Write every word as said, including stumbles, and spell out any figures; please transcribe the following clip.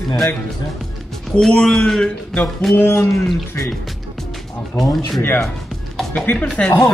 Like 골, the bone tree. A bone tree. Yeah. The people said. Oh.